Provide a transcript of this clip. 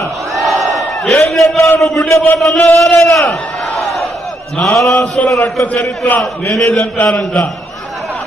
ఏం చెప్పావు నువ్వు? గుండెపోటు అన్నావా లేదా? నారాసుర రక్త చరిత్ర నేనే చంపానంట.